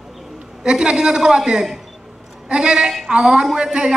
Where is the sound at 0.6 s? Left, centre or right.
Centre.